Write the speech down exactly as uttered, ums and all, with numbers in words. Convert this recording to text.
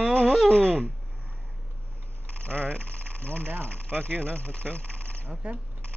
Alright. Mow him down. Fuck you, no, let's go. Okay.